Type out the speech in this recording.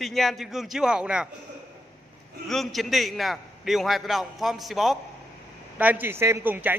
Xi nhan trên gương chiếu hậu nè, gương chỉnh điện nè, điều hòa tự động, form sport. Đây anh chị xem cùng trải.